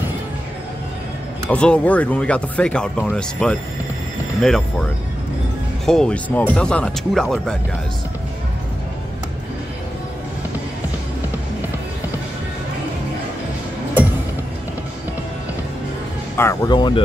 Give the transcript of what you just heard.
I was a little worried when we got the fake out bonus, but it made up for it. Holy smokes, that was on a $2 bet, guys. All right, we're going to